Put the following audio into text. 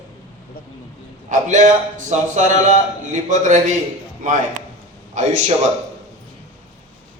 आपल्या संसाराला लिपत राहिली माय आयुष्यभर.